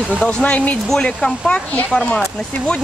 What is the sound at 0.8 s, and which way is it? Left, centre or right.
Speech, centre.